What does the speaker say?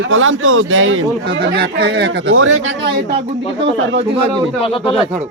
বললাম তো দেয়। ওরে কাকা, এটা গুনতে কিন্তু আমার 4-5 দিন লাগবে।